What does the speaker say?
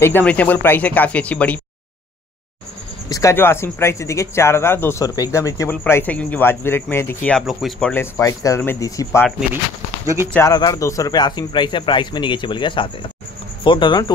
एकदम reasonable price है, काफ़ी अच्छी बड़ी। इसका जो आस्किंग प्राइस है देखिए 4200 रुपये, एकदम रीजनेबल प्राइस है क्योंकि वाजबी रेट में है। देखिए आप लोग को spotless white colour में देसी पार्ट में दी, जो कि 4200 रुपये आस्किंग प्राइस है, प्राइस में निगेशियबल के साथ है। 4200।